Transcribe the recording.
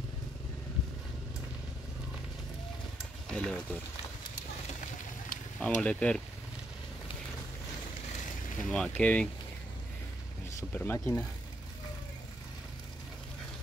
Dele, doctor. Vamos, Leter. Tenemos a Kevin, el super máquina.